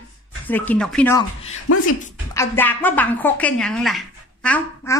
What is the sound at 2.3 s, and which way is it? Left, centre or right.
A woman's voice, centre.